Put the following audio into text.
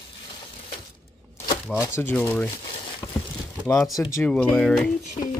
Lots of jewelry. Lots of jewelry.